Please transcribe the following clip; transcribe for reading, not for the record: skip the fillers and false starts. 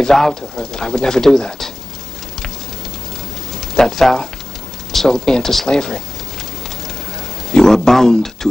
Vow to her that I would never do that. That vow sold me into slavery. You are bound to